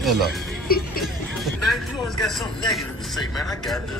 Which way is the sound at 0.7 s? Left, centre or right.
Left.